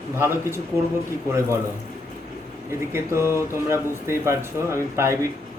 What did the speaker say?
ভালো কিছু করব কি করে বলো? এদিকে তো তোমরা বুঝতেই পারছো আমি প্রাইভেট।